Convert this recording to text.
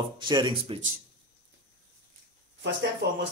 Scheringh's bridge. First and foremost,